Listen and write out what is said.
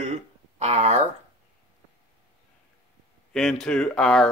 Into our